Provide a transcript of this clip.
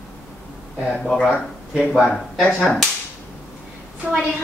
แอบบอกรัก take one action. สวัสดีค่ะ